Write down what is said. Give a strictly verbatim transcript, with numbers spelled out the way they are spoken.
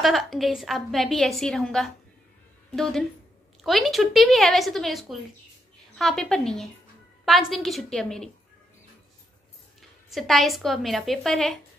Guys अब मैं भी ऐसे ही रहूँगा दो दिन, कोई नहीं, छुट्टी भी है वैसे तो मेरे स्कूल की। हाँ पेपर नहीं है, पाँच दिन की छुट्टी है मेरी। सत्ताईस को अब मेरा पेपर है।